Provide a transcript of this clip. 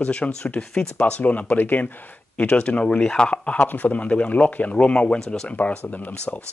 position to defeat Barcelona. But again, it just did not really happen for them, and they were unlucky. And Roma went and just embarrassed them themselves.